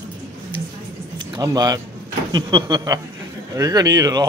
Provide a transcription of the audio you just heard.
I'm not. You're gonna eat it all.